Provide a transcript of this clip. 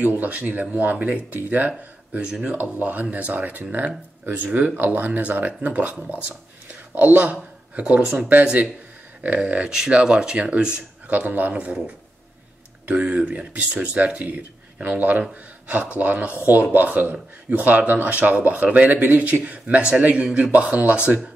Yoldaşın ilə müamilə etdikdə özünü Allahın nəzarətindən, özünü Allahın nəzarətindən buraxmamalısan. Allah qorusun, bəzi kişilər var ki, yəni öz qadınlarını vurur, döyür, yəni pis sözlər deyir. Yəni onların haqlarına xor baxır, yuxarıdan aşağı baxır və elə bilir ki, məsələ yüngül baxınılası.